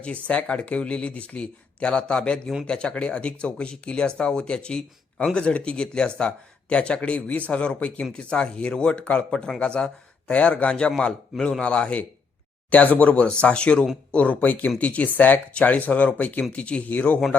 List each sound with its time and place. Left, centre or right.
0.0 s speech: left